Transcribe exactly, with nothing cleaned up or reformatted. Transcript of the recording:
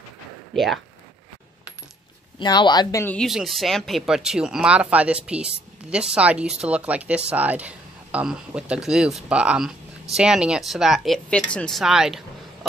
Yeah. Now, I've been using sandpaper to modify this piece. This side used to look like this side, um, with the grooves, but I'm sanding it so that it fits inside.